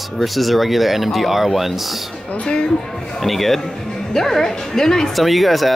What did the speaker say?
Versus the regular NMD R1s. Those are... Any good? They're alright. They're nice. Some of you guys